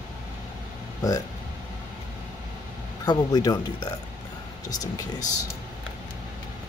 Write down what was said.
But probably don't do that, just in case.